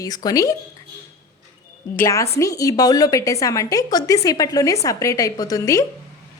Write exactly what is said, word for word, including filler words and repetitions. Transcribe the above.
తీసుకొని గ్లాస్ని ఈ బౌల్లో పెట్టేశామంటే కొద్దిసేపట్లోనే సపరేట్ అయిపోతుంది.